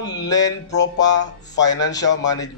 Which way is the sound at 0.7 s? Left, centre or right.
Left.